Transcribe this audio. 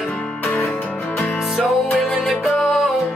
So willing to go.